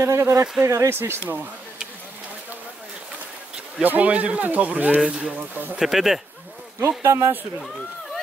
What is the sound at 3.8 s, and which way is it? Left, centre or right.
Speech, right.